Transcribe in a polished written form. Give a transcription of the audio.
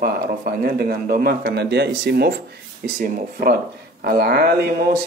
Rofanya dengan domah karena dia isim mufrad. Al-alimu.